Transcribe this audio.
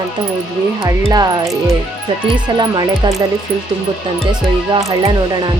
ಅಂತ ಹೋದ್ವಿ. ಹಳ್ಳ ಪ್ರತಿ ಸಲ ಮಳೆಗಾಲದಲ್ಲಿ ಫುಲ್ ತುಂಬುತ್ತಂತೆ. ಸೊ ಈಗ ಹಳ್ಳ ನೋಡೋಣ.